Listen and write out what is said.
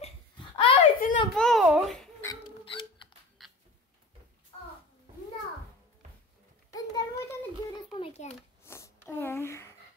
Oh, it's in a bowl. Oh no. And then we're gonna do this one again. Yeah.